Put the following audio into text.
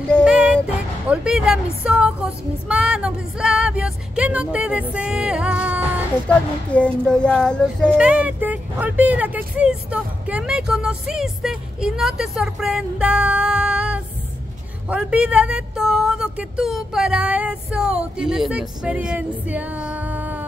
Vete, olvida mis ojos, mis manos, mis labios, que no te desean. Estás mintiendo, ya lo sé. Vete, olvida que existo, que me conociste y no te sorprendas. Olvida de todo, que tú para eso tienes experiencia.